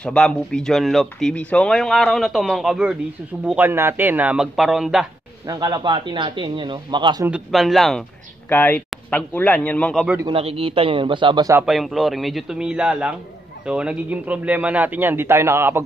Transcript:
Sa Bamboo Pigeon Loft TV. So ngayong araw na to mga ka-birdie, susubukan natin na magparonda ng kalapati natin. Yan, no? Makasundot man lang kahit tag-ulan. Yan mga ka-birdie, kung nakikita nyo, yan, basa-basa pa yung flooring. Medyo tumila lang. So nagiging problema natin yan, di tayo nakakapag